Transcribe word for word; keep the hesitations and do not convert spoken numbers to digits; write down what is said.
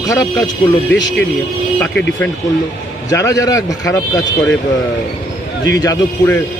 খারাপ কাজ করলো দেশকে নিয়ে, তাকে ডিফেন্ড করলো। যারা যারা খারাপ কাজ করে, আহ, যিনি যাদবপুরের।